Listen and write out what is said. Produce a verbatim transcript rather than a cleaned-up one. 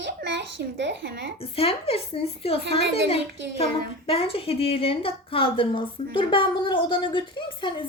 Ben şimdi hemen. Sen bilirsin, istiyorsan dene. Hemen deneyip geliyorum. Tamam. Bence hediyelerini de kaldırmalısın. Dur ben bunları odana götüreyim, sen.